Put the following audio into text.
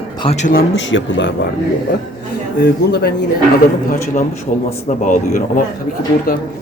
Parçalanmış yapılar var diyorlar. Bunu da ben yine adanın parçalanmış olmasına bağlıyorum. Ama tabii ki burada